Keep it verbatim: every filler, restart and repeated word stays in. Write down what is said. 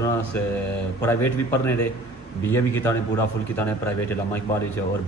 Private भी पढ़ने रहे, बी ए भी कीता ने, पूरा फुल कीता ने प्राइवेट अल्लामा इकबाल विच और।